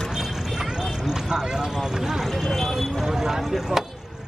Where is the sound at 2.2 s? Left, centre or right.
Centre.